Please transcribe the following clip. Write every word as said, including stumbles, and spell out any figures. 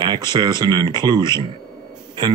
Access and inclusion.